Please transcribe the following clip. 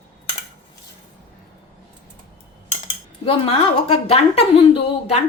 ఇగోమ్మా ఒక గంట ముందు, గంట.